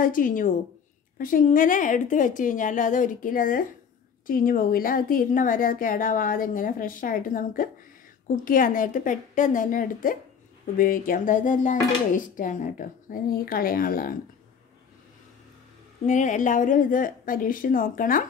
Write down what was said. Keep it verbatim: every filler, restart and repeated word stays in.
അത് ചീഞ്ഞു പോകും. പക്ഷെ ഇങ്ങനെ എടുത്ത് വെച്ച് കഴിഞ്ഞാൽ അത് ഒരിക്കലും അത് ചീഞ്ഞു പോകില്ല. അത് തീരുന്ന വരെ അത് കേടാവാതെ ഇങ്ങനെ ഫ്രഷായിട്ട് നമുക്ക് കുക്ക് ചെയ്യാൻ നേരത്ത് പെട്ടെന്ന് തന്നെ എടുത്ത് ഉപയോഗിക്കാം. അതായത് എല്ലാം അതിന്റെ വേസ്റ്റാണ് കേട്ടോ, അതിന് ഈ കളയാനുള്ളതാണ്. ഇങ്ങനെ എല്ലാവരും ഇത് പരീക്ഷിച്ച് നോക്കണം.